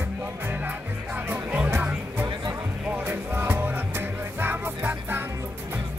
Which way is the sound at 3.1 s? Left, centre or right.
Right.